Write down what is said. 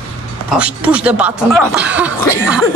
Push the button.